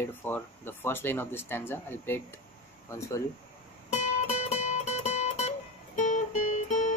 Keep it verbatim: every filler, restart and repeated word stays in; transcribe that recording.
For the first line of this stanza. I'll play it once for you.